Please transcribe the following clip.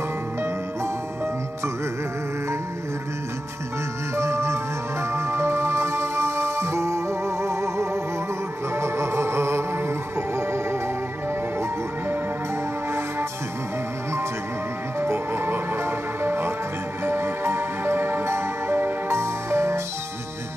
阮做离去，无留予阮亲情伴。